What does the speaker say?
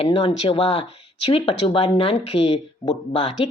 นนอนเชื่อว่าชีวิตปัจจุบันนั้นคือบทบาทที่